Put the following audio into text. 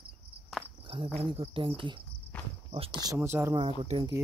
खानेपानीको ट्याङ्की, अस्ति समाचारमा आएको ट्याङ्की।